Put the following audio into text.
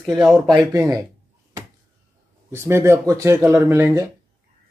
इसके लिए और पाइपिंग है। इसमें भी आपको 6 कलर मिलेंगे।